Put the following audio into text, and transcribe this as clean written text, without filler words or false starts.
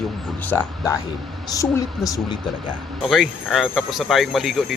Iyong bulsa dahil sulit na sulit talaga. Okay, tapos na tayong maligo dito.